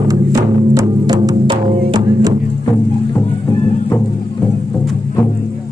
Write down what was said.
(no speech)